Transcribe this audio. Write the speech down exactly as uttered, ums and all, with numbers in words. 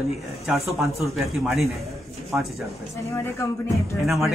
ચારસો પાંચસો રૂપિયાથી માંડીને પાંચ હજાર રૂપિયા. એની માટે કંપની એના માટે.